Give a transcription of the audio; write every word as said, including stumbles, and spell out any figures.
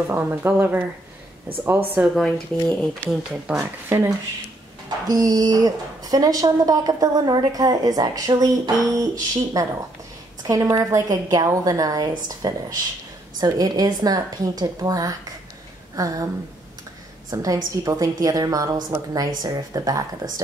On the Gulliver is also going to be a painted black finish. The finish on the back of the La Nordica is actually a sheet metal. It's kind of more of like a galvanized finish. So it is not painted black. Um, sometimes people think the other models look nicer if the back of the stove